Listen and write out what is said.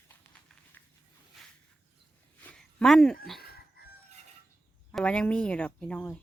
มัน แต่ว่ายังมีอยู่ดอกพี่น้องเอ้ย